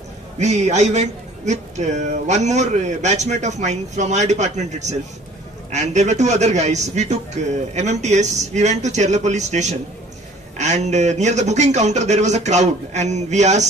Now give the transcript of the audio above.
I went with one more batchmate of mine from our department itself, and there were two other guys. We took MMTS, we went to Cherlapally station, and near the booking counter there was a crowd, and we asked